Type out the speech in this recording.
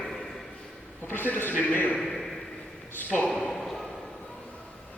Попросити собі миру, спокою.